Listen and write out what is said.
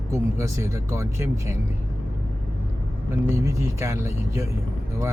กลุ่มเกษตรกรเข้มแข็งนี่ มันมีวิธีการอะไรอีกเยอะอยู่ แต่ว่า